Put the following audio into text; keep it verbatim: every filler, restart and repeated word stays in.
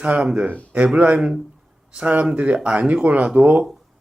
사람들, 에브라임 사람들이 아니고라도.